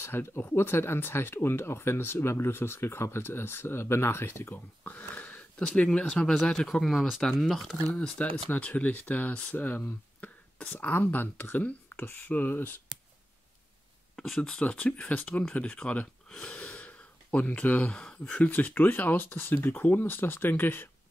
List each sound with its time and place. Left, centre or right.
0.0 s speech: left
6.0 s speech: centre
7.9 s speech: centre; by 12.7 s left
14.1 s speech: centre
14.6 s speech: centre
18.5 s speech: left